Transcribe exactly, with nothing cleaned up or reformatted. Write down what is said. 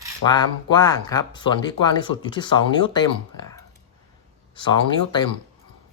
ความกว้างครับ ส่วนที่กว้างที่สุดอยู่ที่ สอง นิ้วเต็ม สอง นิ้วเต็ม